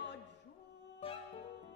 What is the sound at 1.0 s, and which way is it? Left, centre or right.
Music, left.